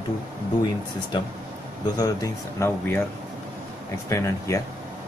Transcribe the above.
To do in system. Those are the things now we are explaining here.